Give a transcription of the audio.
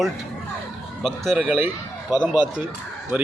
பக்தர்களை பதம் பார்த்து.